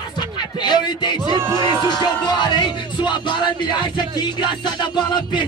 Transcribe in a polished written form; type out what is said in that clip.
Eu entendi, por isso que eu vou além. Sua bala me acha que engraçada, bala perdida.